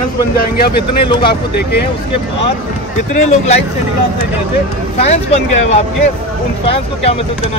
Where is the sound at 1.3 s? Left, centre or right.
Left.